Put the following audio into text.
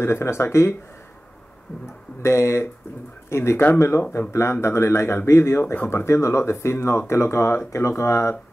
Direcciones aquí, de indicármelo, en plan dándole like al vídeo, de compartiéndolo, decirnos qué es lo que va.